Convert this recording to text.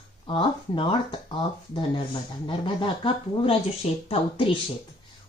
Of north of the Narmada. Narmada का पूरा जो क्षेत्र था, उत्तरी क्षेत्र,